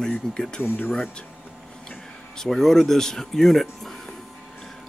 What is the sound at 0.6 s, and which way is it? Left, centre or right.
Speech, left.